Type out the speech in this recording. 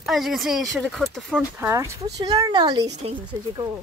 As you can see, you should have cut the front part, but you learn all these things as you go.